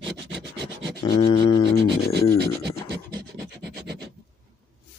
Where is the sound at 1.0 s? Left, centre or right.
Centre.